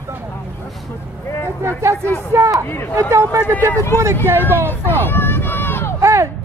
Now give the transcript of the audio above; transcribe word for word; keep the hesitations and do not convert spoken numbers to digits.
That's, that's his shot. It don't make a difference what it came off of. Hey.